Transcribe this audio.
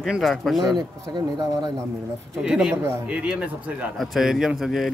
Second रहा, first? नहीं, second नहीं रहा, हमारा इनाम नहीं मिला, चौथे नंबर पे आया। एरिया में सबसे ज़्यादा। अच्छा, एरिया में।